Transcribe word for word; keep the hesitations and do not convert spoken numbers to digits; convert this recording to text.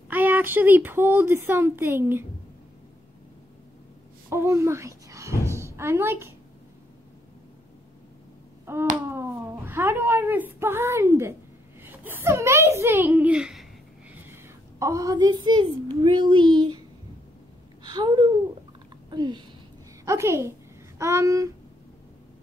I actually pulled something. Oh my gosh. I'm like, oh, how do I respond? This is amazing. Oh, this is really, how do, okay, um,